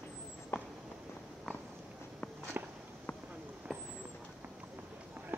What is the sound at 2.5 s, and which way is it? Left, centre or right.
Walk, right.